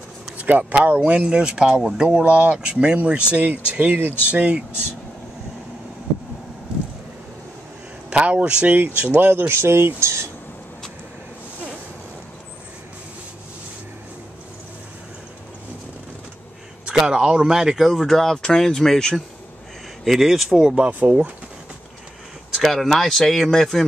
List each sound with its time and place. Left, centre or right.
0.4 s speech: right
8.1 s speech: centre
9.1 s speech: right
16.8 s speech: centre
20.1 s speech: centre; by 21.3 s right
22.5 s speech: centre